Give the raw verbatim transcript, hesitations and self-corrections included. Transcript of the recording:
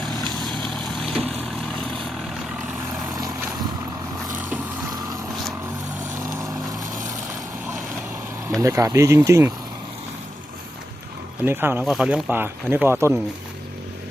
บรรยากาศดีจริง ๆ อันนี้ข้างหลังก็เขาเลี้ยงปลา อันนี้ก็ต้น